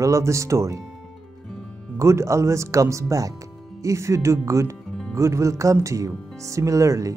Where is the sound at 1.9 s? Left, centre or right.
Right.